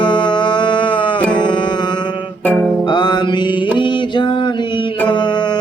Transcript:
আমি জানি না।